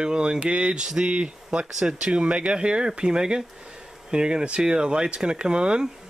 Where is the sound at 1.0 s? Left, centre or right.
Right.